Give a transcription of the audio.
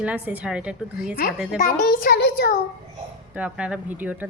সেই শাড়িটা একটু ধুয়ে ছাদে দেবো। তো আপনারা ভিডিওটা।